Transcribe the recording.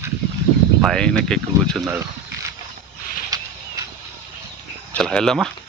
పైన ఎక్కి కూర్చున్నారు. చలో వెళ్దామా?